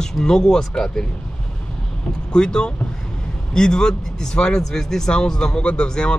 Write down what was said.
Много ласкатели, които идват и ти свалят звезди само за да могат да вземат.